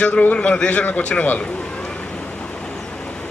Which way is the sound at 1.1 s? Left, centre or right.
Left.